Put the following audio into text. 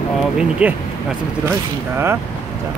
매니께 말씀을 드리도록 하겠습니다. 자,